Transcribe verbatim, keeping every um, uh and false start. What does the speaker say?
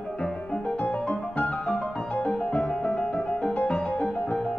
(no speech)